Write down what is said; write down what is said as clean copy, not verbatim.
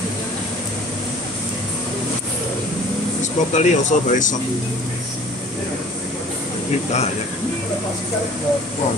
This broccoli also very soft. Eat like that. Wow.